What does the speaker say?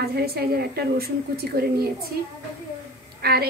মাঝারি সাইজের একটা রসুন কুচি করে নিয়েছি। আর